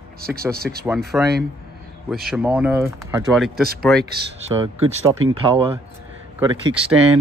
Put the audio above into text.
6061 frame with Shimano hydraulic disc brakes, so good stopping power. Got a kickstand.